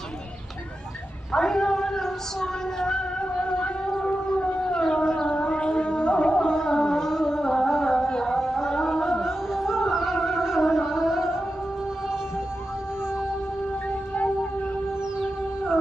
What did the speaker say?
حي على الصلاة.